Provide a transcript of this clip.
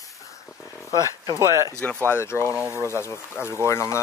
What? He's going to fly the drone over us as we're going on there.